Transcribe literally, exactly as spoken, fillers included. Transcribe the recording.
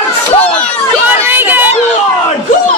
Come on, Regan! Come on!